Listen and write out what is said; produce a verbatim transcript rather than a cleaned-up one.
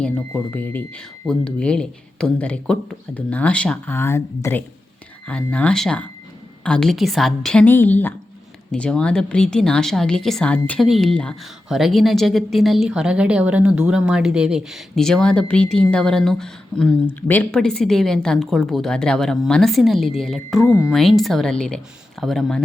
ಕೊಡಬೇಡಿ. ಒಂದು ವೇಳೆ ತೊಂದರೆ ಕೊಟ್ಟು ಅದು ನಾಶ ಆದರೆ ಆ ನಾಶ ಆಗಲಿಕ್ಕೆ ಸಾಧ್ಯನೇ ಇಲ್ಲ. ನಿಜವಾದ ಪ್ರೀತಿ ನಾಶ ಆಗಲಿಕ್ಕೆ ಸಾಧ್ಯವೇ ಇಲ್ಲ. ಹೊರಗಿನ ಜಗತ್ತಿನಲ್ಲಿ ಹೊರಗಡೆ ಅವರನ್ನು ದೂರ ಮಾಡಿದ್ದೇವೆ, ನಿಜವಾದ ಪ್ರೀತಿಯಿಂದ ಅವರನ್ನು ಬೇರ್ಪಡಿಸಿದ್ದೇವೆ ಅಂತ ಅಂದ್ಕೊಳ್ಬೋದು. ಆದರೆ ಅವರ ಮನಸ್ಸಿನಲ್ಲಿದೆಯಲ್ಲ, ಟ್ರೂ ಮೈಂಡ್ಸ್ ಅವರಲ್ಲಿದೆ, ಅವರ ಮನ.